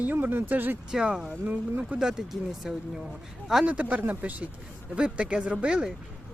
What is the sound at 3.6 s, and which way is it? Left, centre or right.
Speech, right.